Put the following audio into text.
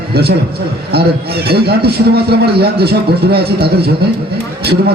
চলো, আর এই গানটি শুধুমাত্র আমার ইয়াং যেসব বন্ধুরা আছে তাদের জন্য শুধুমাত্র।